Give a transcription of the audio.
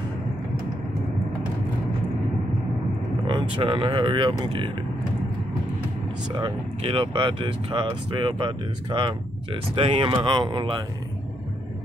I'm trying to hurry up and get it so I can get up out this car, stay up out this car, just stay in my own lane.